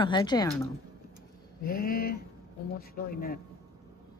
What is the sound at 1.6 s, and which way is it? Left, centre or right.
A woman's voice, left.